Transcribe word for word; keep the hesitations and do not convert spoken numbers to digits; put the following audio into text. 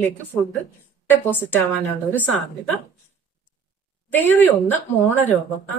Food deposit ആവാനുള്ള ഒരു സാധ്യത. വേറെ ഒന്ന് മോണരോഗം.